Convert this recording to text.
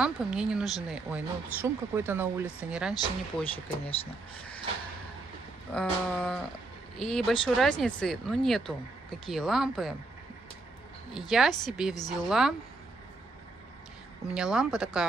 Лампы мне не нужны. Ой, ну шум какой-то на улице, не раньше, не позже, конечно. И большой разницы, ну, нету, какие лампы. Я себе взяла, у меня лампа такая.